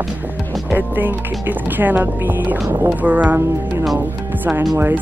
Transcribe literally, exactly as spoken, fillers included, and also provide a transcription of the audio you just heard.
I think it cannot be overrun, you know, design-wise.